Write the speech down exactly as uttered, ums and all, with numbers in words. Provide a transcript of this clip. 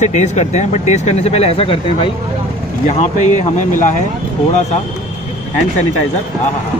Test करते हैं, but test करने से पहले ऐसा करते हैं भाई, यहाँ पे ये हमें मिला है थोड़ा सा हैंड सैनिटाइज़र। हाँ हाँ।